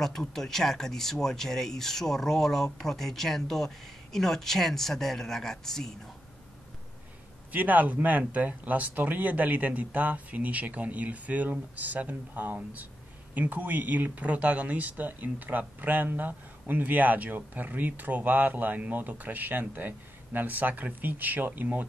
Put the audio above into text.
Soprattutto cerca di svolgere il suo ruolo proteggendo l'innocenza del ragazzino. Finalmente, la storia dell'identità finisce con il film 7 Pounds, in cui il protagonista intraprende un viaggio per ritrovarla in modo crescente nel sacrificio.